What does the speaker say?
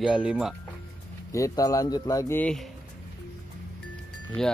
35. Kita lanjut lagi. Ya.